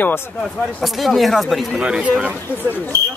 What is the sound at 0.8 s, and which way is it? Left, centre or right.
Speech, centre.